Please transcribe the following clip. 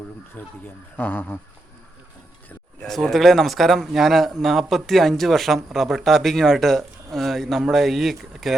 ശ്രദ്ധിക്കാൻ. ആ ആ ആ സുഹൃത്തുക്കളെ നമസ്കാരം. ഞാൻ 45 വർഷം റബ്ബർ ടാപ്പിങ്ങുമായിട്ട് നമ്മുടെ ഈ